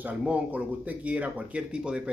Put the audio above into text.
Salmón, con lo que usted quiera, cualquier tipo de